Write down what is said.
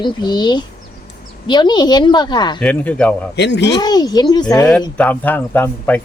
นผี เดี๋ยวนี้เห็นบ่ค่ะ เห็นคือเก่าครับ เห็นผี เฮ้ย เห็นอยู่ไส เห็นตามทางตามไป